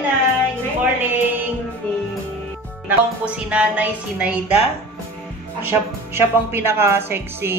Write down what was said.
Nay, good morning. Ako po si Nanay Sinaida. Siya po ang pinaka-sexy.